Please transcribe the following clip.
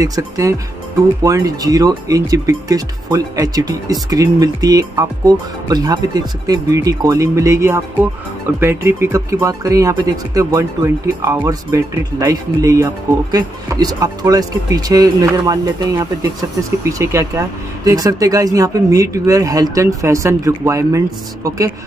देख सकते हैं 2.0 inch biggest full HD screen मिलती है आपको। और यहाँ पे देख सकते हैं वीडियो कॉलिंग मिलेगी आपको। और बैटरी पिकअप की बात करें, यहाँ पे देख सकते हैं 120 hours battery life मिलेगी आपको। ओके, इस आप थोड़ा इसके पीछे नज़र मार लेते हैं। यहाँ पे देख सकते हैं इसके पीछे क्या क्या है। देख सकते हैं गाइस यहाँ पे meet your health and fashion requirements. Okay,